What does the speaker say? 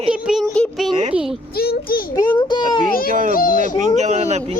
Pinky Pinky Pinky Pinky. Pinky হবে, পিঙ্কি হবে না।